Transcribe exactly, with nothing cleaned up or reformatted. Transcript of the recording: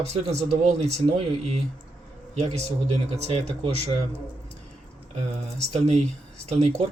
Абсолютно задоволений ціною і якістю годинника. Це є також е, е, стальний, стальний корпус.